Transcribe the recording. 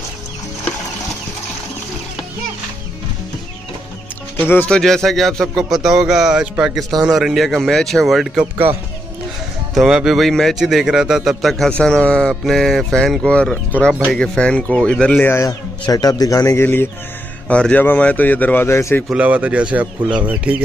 तो दोस्तों जैसा कि आप सबको पता होगा आज पाकिस्तान और इंडिया का मैच है वर्ल्ड कप का। तो मैं अभी वही मैच ही देख रहा था, तब तक हसन अपने फ़ैन को और तुराब भाई के फ़ैन को इधर ले आया सेटअप दिखाने के लिए। और जब हम आए तो ये दरवाज़ा ऐसे ही खुला हुआ था जैसे अब खुला हुआ है, ठीक है।